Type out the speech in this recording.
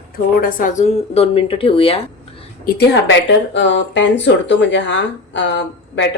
थोडासा अजून 2 मिनटं ठेवूया. इथे हा बॅटर पॅन सोडतो, म्हणजे हा बॅटर.